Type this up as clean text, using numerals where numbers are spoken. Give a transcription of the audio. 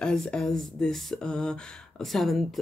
As this seventh